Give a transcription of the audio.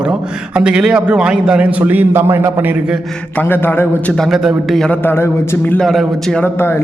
வரும். அந்த ஹெலிகாப்டர் வாங்கி தரேன்னு சொல்லி இந்த அம்மா என்ன பண்ணியிருக்கு, தங்கத்தை அடகு வச்சு, தங்கத்தை விட்டு இடத்த அடகு வச்சு, மில்லை அடகு வச்சு, இடத்த.